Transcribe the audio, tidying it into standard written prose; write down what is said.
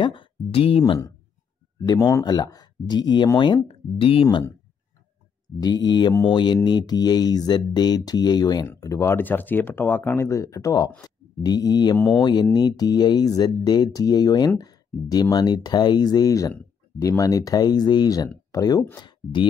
Demon, ഡിമോൺ അല്ല, DEMON, demon, DEMONETIZATION. ഒരുപാട് ചർച്ച ചെയ്യപ്പെട്ട വാക്കാണിത് കേട്ടോ. DEMONETIZATION, demonetisation, demonetisation. പറയൂ.